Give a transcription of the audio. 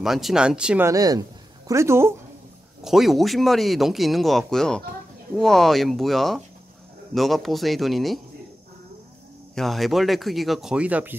많지는 않지만은 그래도 거의 50마리 넘게 있는 것 같고요. 우와, 얘 뭐야? 너가 포세이돈이니? 야, 애벌레 크기가 거의 다